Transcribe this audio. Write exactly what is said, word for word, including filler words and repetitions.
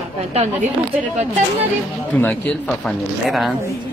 Antananarivo, mipetraka Antananarivo. Dona kely fa avy any aminay rano.